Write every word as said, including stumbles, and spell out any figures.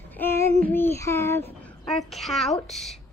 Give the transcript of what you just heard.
And we have our couch.